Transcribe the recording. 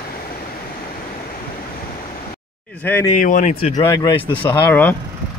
Here's Henny wanting to drag race the Sahara.